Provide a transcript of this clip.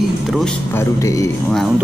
terus baru DI. Nah, untuk